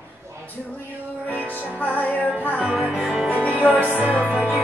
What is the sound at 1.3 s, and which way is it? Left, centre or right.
Music, right.